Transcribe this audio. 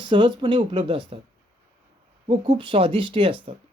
सहजपणे उपलब्ध असतात व खूप स्वादिष्टही असतात.